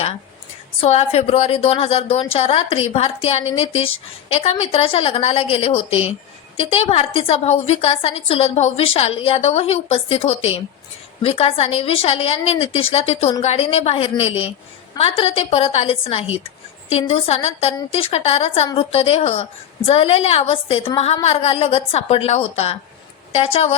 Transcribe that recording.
16 February 2002च्या रात्री भारती आणि नितीश एका मित्राच्या लग्नाला गेले होते. तिथे भारतीचा भाऊ विकास आणि चुलत भाऊ विशाल यादवही उपस्थित होते. विकास आणि विशाल यांनी नितीशला तिथून गाडीने बाहेर नेले, मात्र ते परत आलेच नाहीत. 3 दिवसानंतर नितीश कटाराचा मृतदेह जळलेल्या अवस्थेत महामार्गालगत सापडला होता. त्याच्यावर.